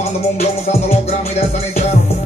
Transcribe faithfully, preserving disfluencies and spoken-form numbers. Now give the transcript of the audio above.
Un blog usando los Grammy de cenicero.